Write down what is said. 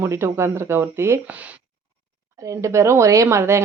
மூடிட்டு உட்காந்துருக்கா ஒருத்தி. ரெண்டு பேரும் ஒரே மாதிரி தான்.